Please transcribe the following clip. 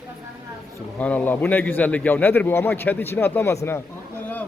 Subhanallah, bu ne güzellik ya. Nedir bu? Ama kedi içine atlamasın ha.